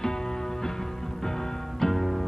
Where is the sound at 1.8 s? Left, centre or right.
Centre.